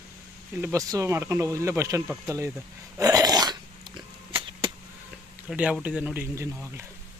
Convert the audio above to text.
ಇಲ್ಲಿ ಬಸ್ಸು ಮಾಡ್ಕೊಂಡು ಹೋಗೋದು. ಇಲ್ಲೇ ಬಸ್ ಸ್ಟ್ಯಾಂಡ್ ಪಕ್ಕದಲ್ಲೇ ಇದೆ. ರೆಡಿ ಆಗ್ಬಿಟ್ಟಿದೆ ನೋಡಿ ಇಂಜಿನ್ ಆವಾಗಲೇ.